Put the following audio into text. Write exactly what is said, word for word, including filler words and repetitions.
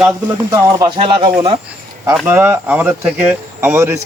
গাছগুলো কিন্তু আমার বাসায় লাগাবো না, আপনারা আমাদের থেকে আমাদের।